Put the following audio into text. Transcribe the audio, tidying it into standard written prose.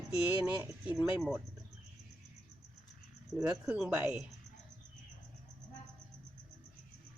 กี้นี้กินไม่หมด เหลือครึ่งใบ